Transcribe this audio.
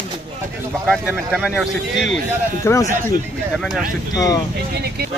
الباقات ده من 68. من 68. من 68.